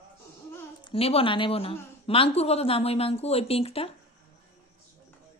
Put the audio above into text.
নেবো না, নেবো না। মাঙ্কুর কত দাম? ওই মাঙ্কু, ওই পিঙ্কটা?